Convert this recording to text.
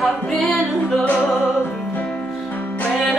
I've been alone. When